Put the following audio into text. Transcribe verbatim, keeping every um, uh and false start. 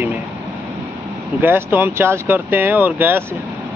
में। गैस तो हम चार्ज करते हैं और गैस।